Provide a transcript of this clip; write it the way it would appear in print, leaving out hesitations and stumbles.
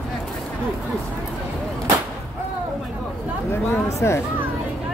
Bloody hell, what's that?